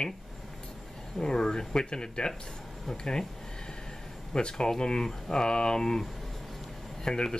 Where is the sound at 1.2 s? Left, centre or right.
Left.